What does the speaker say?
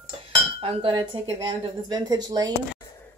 I'm going to take advantage of this vintage lane.